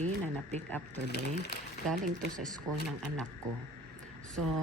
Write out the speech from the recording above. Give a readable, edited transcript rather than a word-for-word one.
Na na-pick up today. Galing to sa school ng anak ko. So,